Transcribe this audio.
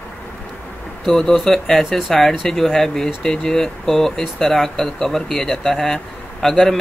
तो दोस्तों ऐसे साइड से जो है वेस्टेज को इस तरह कवर किया जाता है। अगर।